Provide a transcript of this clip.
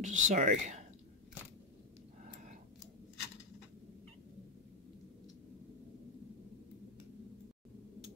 Sorry.